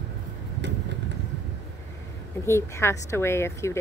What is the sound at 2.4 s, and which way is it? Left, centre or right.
A woman's voice, centre.